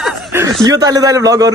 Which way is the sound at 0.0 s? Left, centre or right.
Centre.